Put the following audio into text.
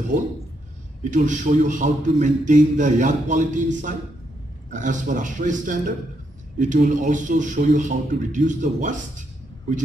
Whole. It will show you how to maintain the air quality inside as per ASHRAE standard. It will also show you how to reduce the waste, which